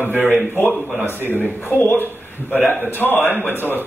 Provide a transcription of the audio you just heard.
Very important when I see them in court, but at the time, when someone's